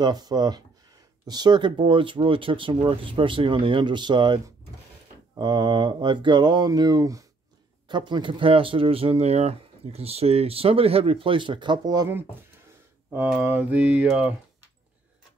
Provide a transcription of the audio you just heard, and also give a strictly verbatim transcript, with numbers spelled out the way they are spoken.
Stuff. Uh, the circuit boards really took some work, especially on the underside. Uh, I've got all new coupling capacitors in there. You can see somebody had replaced a couple of them. Uh, the uh,